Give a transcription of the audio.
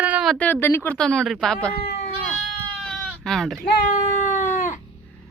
ಮತ್ತೆ ದನಿ ಕೊಡ್ತಾವ ನೋಡ್ರಿ ಪಾಪ. ನೋಡ್ರಿ.